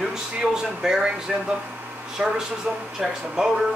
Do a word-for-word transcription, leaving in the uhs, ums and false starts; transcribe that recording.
New seals and bearings in them, services them, checks the motor.